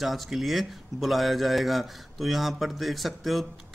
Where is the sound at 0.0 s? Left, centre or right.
Centre.